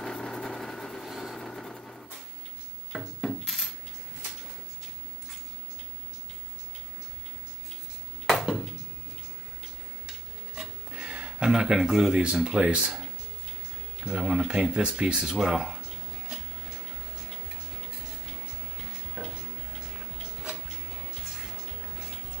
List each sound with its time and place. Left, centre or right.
0.0 s vehicle: centre
2.9 s wood: centre
8.3 s a sound: centre
10.5 s a sound: centre
12.1 s speech: centre
14.0 s speech: centre
18.8 s sizzle: centre
20.6 s music: centre